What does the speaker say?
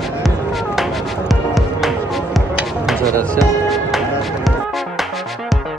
Muchas gracias.